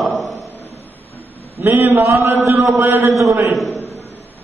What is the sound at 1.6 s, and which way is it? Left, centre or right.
A man's voice, right.